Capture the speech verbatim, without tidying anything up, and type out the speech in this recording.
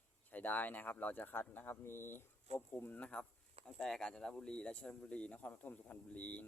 ใช้ได้นะครับ เราจะคัดนะครับมีควบคุมนะครับ ตั้งแต่กาญจนบุรีและชลบุรีนครปฐมสุพรรณบุรี